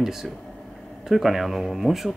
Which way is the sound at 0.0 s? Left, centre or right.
Centre.